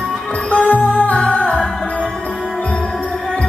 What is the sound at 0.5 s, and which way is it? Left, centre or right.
Music, left.